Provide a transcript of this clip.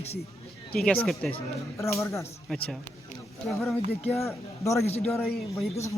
কি কাজ করতে এসেছিলেন? রাবার গাছ। আচ্ছা। তারপর আমি দেখিয়া ডরা গেছি, ডরাই ভাইয়ের কাছে।